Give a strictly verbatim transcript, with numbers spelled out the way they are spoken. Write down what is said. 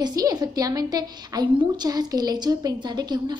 Que sí, efectivamente hay muchas que el hecho de pensar de que es una